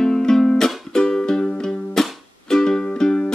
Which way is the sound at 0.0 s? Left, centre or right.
Centre.